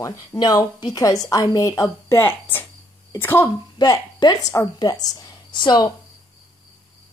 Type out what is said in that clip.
No, because I made a bet. It's called bet. Bets are bets. So.